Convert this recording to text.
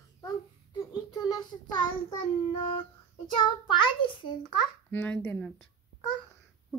मग तू इथून असं चालताना याच्यावर पाय दिसेल का? नाही देणार. का?